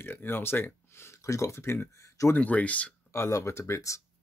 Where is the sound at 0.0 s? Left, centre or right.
Left.